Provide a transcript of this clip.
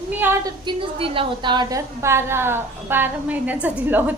मी order तीनच दिला होता, ऑर्डर 12 12 महिन्याचा दिला होता.